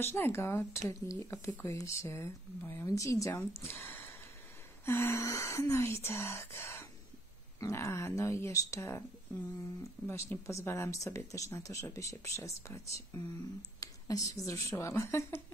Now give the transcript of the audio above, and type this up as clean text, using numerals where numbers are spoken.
Ważnego, czyli opiekuję się moją dzidzią. No i tak. A, no i jeszcze właśnie pozwalam sobie też na to, żeby się przespać. Ja się wzruszyłam.